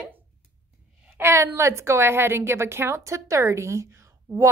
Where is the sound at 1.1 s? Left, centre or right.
Right.